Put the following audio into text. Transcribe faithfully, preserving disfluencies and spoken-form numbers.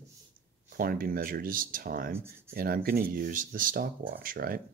Quantity measured is time, and I'm gonna use the stopwatch, right?